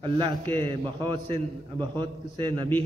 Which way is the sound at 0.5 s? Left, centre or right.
Centre.